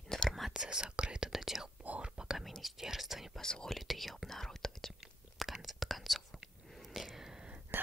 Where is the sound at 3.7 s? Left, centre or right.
Centre.